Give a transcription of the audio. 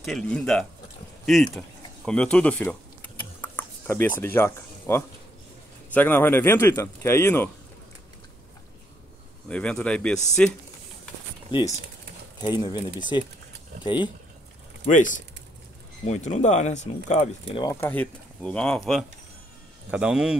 Que linda. Eita, comeu tudo, filho? Cabeça de jaca, ó. Será que nós vai no evento, Ethan? Quer ir no evento da IBC? Liz, quer ir no evento da IBC? Quer ir? Grace? Muito não dá, né? Você não cabe. Tem que levar uma carreta, alugar uma van. Cada um num.